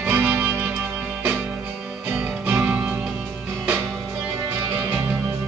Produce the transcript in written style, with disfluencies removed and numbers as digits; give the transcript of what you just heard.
(no speech)